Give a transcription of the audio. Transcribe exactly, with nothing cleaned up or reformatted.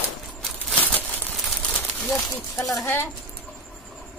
ये peach colour है।